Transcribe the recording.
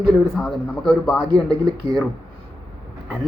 ഒരു സാധനം നമുക്കൊരു ഭാഗ്യം ഉണ്ടെങ്കിൽ കയറും.